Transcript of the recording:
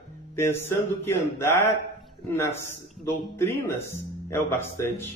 pensando que andar nas doutrinas é o bastante.